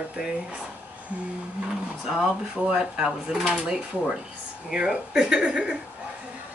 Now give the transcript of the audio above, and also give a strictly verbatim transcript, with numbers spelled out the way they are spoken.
Birthdays. Mm-hmm. It was all before I, I was in my late forties. Yep.